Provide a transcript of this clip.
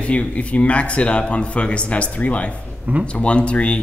If you max it up on the focus, it has 3 life. So 1/3.